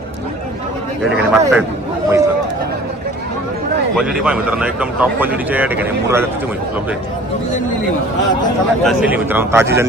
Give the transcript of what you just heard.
या ठिकाणी मागतायत म्हैस. क्वालिटी पहा मित्रांनो, एकदम टॉप क्वालिटीच्या या ठिकाणी मुर्रा जातीची म्हैस उपलब्ध आहे. जनलेली मित्रांनो, ताजी.